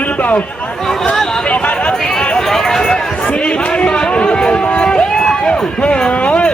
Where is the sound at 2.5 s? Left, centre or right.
Centre.